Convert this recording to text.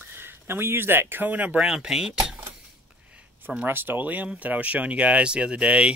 And we use that Kona brown paint from Rustoleum that I was showing you guys the other day.